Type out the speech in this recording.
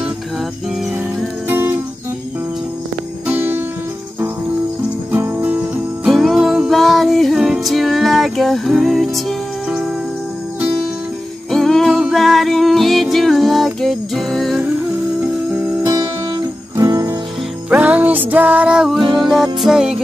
Copy of you. Ain't nobody hurt you like I hurt you. Ain't nobody need you like I do. Promise that I will not take.